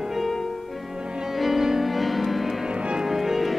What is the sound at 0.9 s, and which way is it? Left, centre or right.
Music, centre.